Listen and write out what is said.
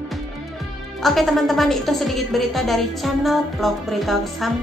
Oke teman-teman, itu sedikit berita dari channel Vlog Berita.